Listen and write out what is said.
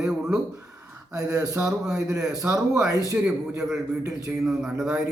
ഉള്ളൂ. ഇതിൽ സർവ്വ ഐശ്വര്യ പൂജകൾ വീട്ടിൽ ചെയ്യുന്നത് നല്ലതായിരിക്കും.